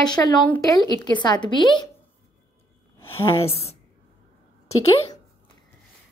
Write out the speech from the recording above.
A long tail, it के साथ भी हैज, ठीक है।